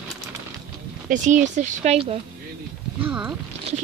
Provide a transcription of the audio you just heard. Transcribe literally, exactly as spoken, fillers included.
Is he your subscriber? No.